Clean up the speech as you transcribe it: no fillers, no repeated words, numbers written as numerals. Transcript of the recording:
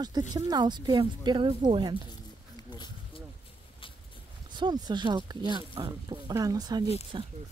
Может, до темна успеем в первый воин. Солнце жалко, я рано садиться.